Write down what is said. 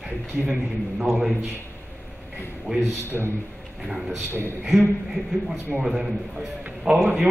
Had given him knowledge and wisdom and understanding. Who wants more of that in their life? Olive, you